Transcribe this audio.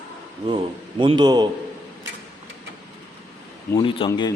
문이 잠겨.